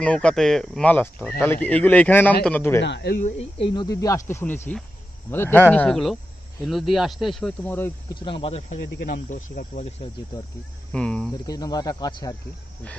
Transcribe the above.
নৌকাতে মাল আসতো, তাহলে কি এইগুলো এখানে নামতো না দূরে? না, এই নদী দিয়ে আসতে শুনেছি, আমাদের দেখিনি সেগুলো। এই নদী দিয়ে আসতে সে তোমার ওই কিছুটা বাজার ফাজারের দিকে নামতো, শিকারপুর বাজার যেত আর কি। কিছুটা বাজারটা কাছে আর কি।